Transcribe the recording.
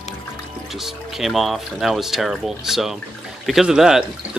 It just came off, and that was terrible. So because of that, the